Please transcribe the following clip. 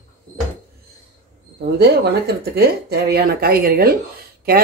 இப்போ வந்து வணக்கிறதுக்கு தேவையான காய்கறிகள்.